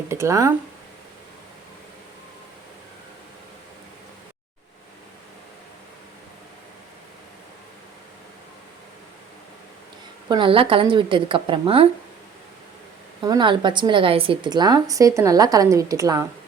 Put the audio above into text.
விட்டுக்கலாம். இப்போ நல்லா கலந்து விட்டதுக்கப்புறமா நம்ம 4 பச்சை மிளகாயை சேர்த்துக்கலாம். சேர்த்து நல்லா கலந்து விட்டுக்கலாம்.